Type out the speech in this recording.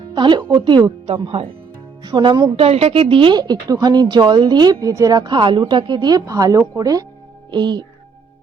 তাহলে অতি উত্তম হয়। সোনা মুগ ডালটাকে দিয়ে একটুখানি জল দিয়ে ভেজে রাখা আলুটাকে দিয়ে ভালো করে এই